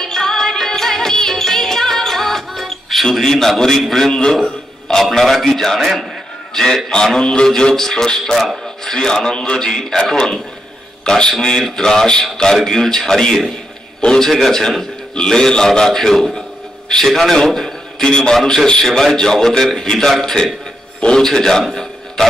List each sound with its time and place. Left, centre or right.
0.0 s music: centre
4.1 s a man's voice: centre
5.1 s a man's voice: centre
14.0 s a man's voice: centre
21.0 s a man's voice: left